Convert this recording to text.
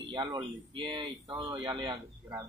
Ya lo limpié y todo, ya le